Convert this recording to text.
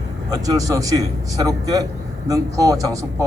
어쩔 수 없이 새롭게 능포, 장승포,